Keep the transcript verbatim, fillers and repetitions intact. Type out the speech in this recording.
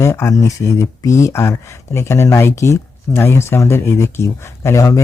আর নিচে এই যে পি আর, তাহলে এখানে নাই কি? নাই হচ্ছে আমাদের এই যে কিউ, তাহলে হবে।